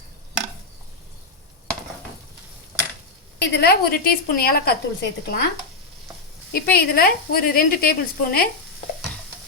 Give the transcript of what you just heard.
இதில் ஒரு டீஸ்பூன் ஏலக்காய் தூள் சேர்த்துக்கலாம். இப்போ இதில் ஒரு 2 டேபிள் ஸ்பூனு.